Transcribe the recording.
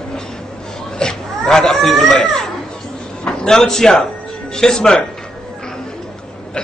هذا أخوي يقول ما يحكي. ناوت شو اسمك؟